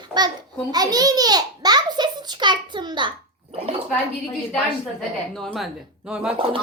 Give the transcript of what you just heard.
Bak Komut verin. Anneanne, ben bu sesi çıkarttığımda. Lütfen 1 2 3 der misiniz hadi. Normalde. Normal konuş.